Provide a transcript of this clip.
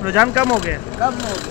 रुझान कम हो गया। कम हो गया।